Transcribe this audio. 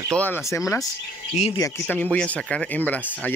Todas las hembras. Y de aquí también voy a sacar hembras.